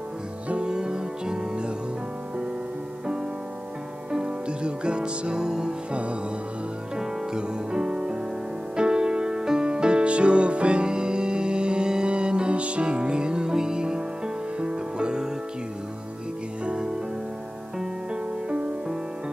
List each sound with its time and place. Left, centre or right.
0.5 s music: right
4.1 s music: right
7.0 s music: right
16.6 s music: right
18.1 s music: right